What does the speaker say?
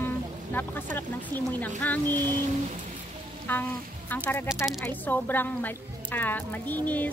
Napakasarap ng simoy ng hangin. Ang karagatan ay sobrang malinis.